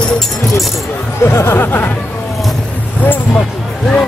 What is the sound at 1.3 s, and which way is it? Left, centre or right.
Speech, left.